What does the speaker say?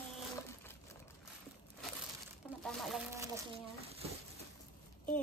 Tama-tama lang yung laki niya.